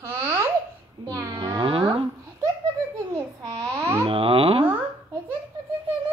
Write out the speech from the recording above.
Hand? No. Is it put it in his head? No. Is it put it in